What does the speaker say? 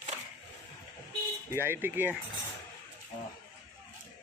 ये IT की है। हाँ।